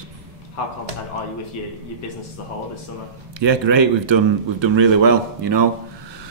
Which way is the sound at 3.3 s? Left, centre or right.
Right.